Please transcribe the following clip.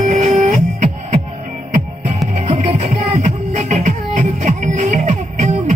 हो गजका घूंघट कान चाली मैं तो।